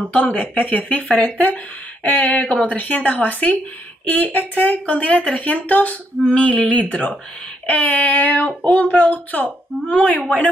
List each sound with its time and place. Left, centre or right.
0.1 s speech: left
6.2 s speech: left